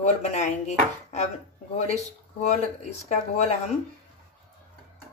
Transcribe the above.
घोल बनाएंगे। अब इसका घोल हम।